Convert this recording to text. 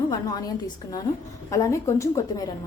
1 onion తీసుకున్నాను, అలానే కొంచెం కొత్తిమీర అనమాట.